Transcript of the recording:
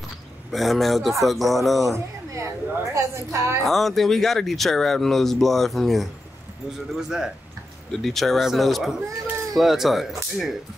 Man, what the fuck going on? Cousin Kai. I don't think we got a Detroit Rap News blog from you. What's that? The Detroit Rap News Plug Talk. Yeah.